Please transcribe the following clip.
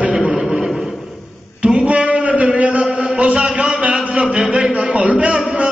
تیرے کول، توں کون ہے دینے والا؟ اس آکھیا، میں تینوں دیندا ہی نہ، بھل پیا۔